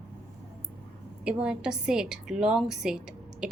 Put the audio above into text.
এবং একটা set, long set.